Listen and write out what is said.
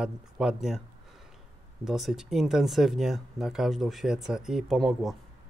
Ładnie, dosyć intensywnie na każdą świecę i pomogło.